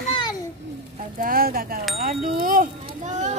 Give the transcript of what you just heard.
Gagal, gagal. Aduh.